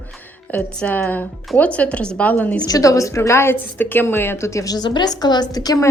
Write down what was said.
Це оцет розбавлений з Чудово справляється з такими, тут я вже забризкала, з такими.